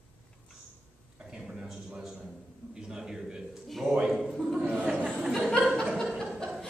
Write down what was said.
I can't pronounce his last name. He's not here, good. Roy.